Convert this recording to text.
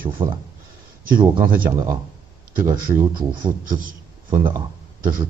求父了。记住我刚才讲的啊，这个是有主副之分的啊，这是。